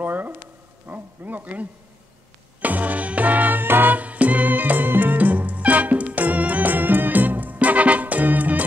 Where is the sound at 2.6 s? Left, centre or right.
Right.